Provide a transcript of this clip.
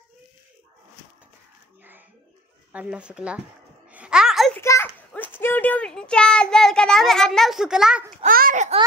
अर्णव शुक्ला। उसका उस YouTube channel का नाम है अर्णव शुक्ला। और।